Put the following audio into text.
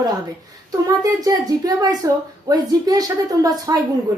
হবে। তোমাদের যে জিপিএ পাইছো ওই জিপিএর সাথে তোমরা 6 গুণ করবে।